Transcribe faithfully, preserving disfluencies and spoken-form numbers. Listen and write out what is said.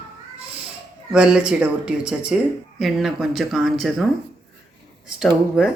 வெள்ளைச்சீடை உருட்டி வச்சாச்சு. எண்ணெய் கொஞ்சம் காஞ்சதும் ஸ்டவ்வை.